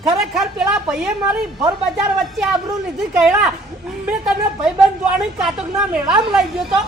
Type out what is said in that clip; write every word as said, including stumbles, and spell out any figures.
ખરેખર પેલા ભાઈએ મારી ભર બજાર વચ્ચે આબરૂ લીધી. કહેલા મેં તને ભાઈબંધ જોણી કાતકના મેળામાં લઈ ગયો તો.